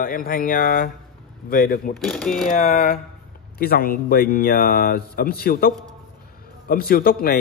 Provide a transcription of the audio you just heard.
Em Thanh về được một ít cái dòng bình ấm siêu tốc. Ấm siêu tốc này.